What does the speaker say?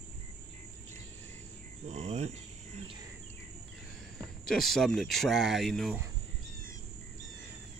All right. Just something to try, you know.